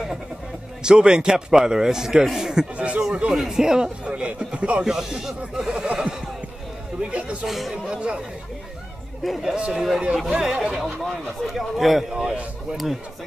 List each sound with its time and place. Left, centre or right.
0.8 s a man's voice: centre
2.8 s a sound: right
3.4 s a man's voice: centre
4.8 s a man's voice: centre
7.0 s speech: right
7.4 s speech: centre
7.7 s speech: centre
9.2 s speech: centre
9.6 s a man's voice: centre
10.8 s speech: centre